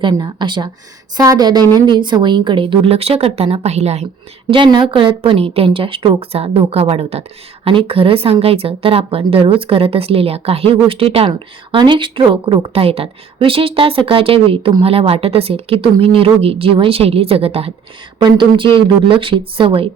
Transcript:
अशा साध्या दैनंदिन सवयींकडे दुर्लक्ष करताना पाहिलं आहे, ज्या न कळतपणे त्यांच्या स्ट्रोकचा धोका वाढवतात. आणि खरं सांगायचं तर आपण दररोज करत असलेल्या काही गोष्टी टाळून अनेक स्ट्रोक रोखता येतात. विशेषतः सकाळच्या वेळी तुम्हाला वाटत असेल की तुम्ही निरोगी जीवनशैली जगत आहात, पण तुमची एक दुर्लक्षित सवय.